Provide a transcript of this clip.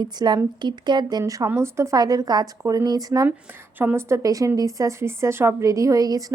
নিচ্ছিলাম কিটক্যাট। দেন সমস্ত ফাইলের কাজ করে নিয়েছিলাম, সমস্ত পেশেন্ট ডিসচার্জ ফিসচার্জ সব রেডি হয়ে গেছিলো।